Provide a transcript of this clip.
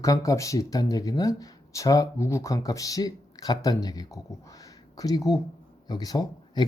극한값이 있다는 얘기는 좌우극한값이 같다는 얘기일 거고, 그리고 여기서.